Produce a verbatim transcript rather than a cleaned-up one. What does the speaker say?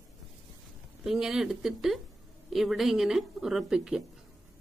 അപ്പം ഇങ്ങനെ എടുത്തിട്ട് ഇവിടെ ഇങ്ങനെ ഉറപ്പിക്കുക.